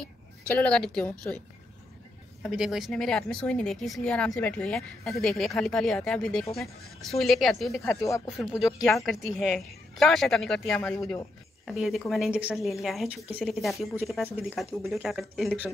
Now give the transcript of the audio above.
चलो लगा देती हूँ सुई। अभी देखो इसने मेरे हाथ में सुई नहीं देखी, इसलिए आराम से बैठी हुई है, ऐसे देख रही है, खाली खाली आता है। अभी देखो मैं सुई लेके आती हूँ, दिखाती हूँ आपको फिर बुझो क्या करती है, क्या शैतानी करती है हमारी बुझो। अभी ये देखो मैंने इंजेक्शन ले लिया है, छुपके से लेके जाती हूँ बुझो के पास, अभी दिखाती हूँ बुझो क्या करती है इंजेक्शन।